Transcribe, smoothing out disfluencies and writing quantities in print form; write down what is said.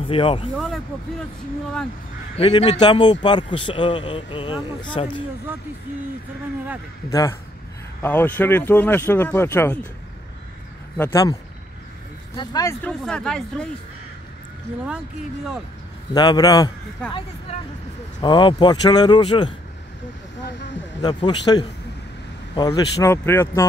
Viola. Viole po Pirotić i Milovanke. Vidim i tamo u parku sad. Tamo sad miozotis i crvene rade. Da. A hoće li tu nešto da pojačavate? Na tamo? Na 22. Na 22. Milovanke i viole. Dobro. Ajde smarandžaste. O, počele ruže da puštaju. Odlično, prijatno.